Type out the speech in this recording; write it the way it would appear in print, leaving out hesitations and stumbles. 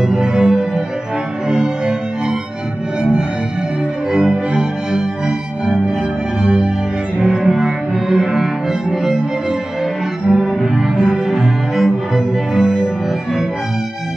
(no speech)